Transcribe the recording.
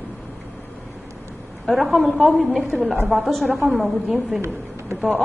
الرقم القومي بنكتب ال 14 رقم موجودين في البطاقة.